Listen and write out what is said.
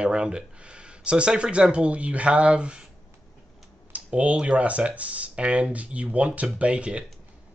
Around it. So say, for example, you have all your assets and you want to bake it.